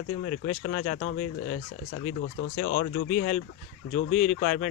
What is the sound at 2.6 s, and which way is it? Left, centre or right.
Speech, left.